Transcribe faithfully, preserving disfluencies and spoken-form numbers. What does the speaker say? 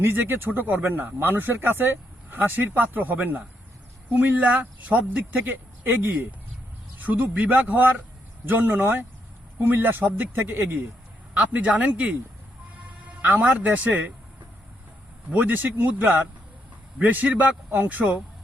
নিজেকে ছোট করবেন না, মানুষের কাছে হাসির পাত্র হবেন না। কুমিল্লা সব দিক থেকে এগিয়ে, শুধু বিভাগ হওয়ার জন্য নয়, কুমিল্লা সব দিক থেকে এগিয়ে। আপনি জানেন কি, আমার দেশে বৈদেশিক মুদ্রার বেশিরভাগ অংশ।